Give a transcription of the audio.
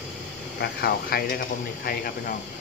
ปลาขาวไข่ด้วยครับผม นี่ไข่ครับพี่น้อง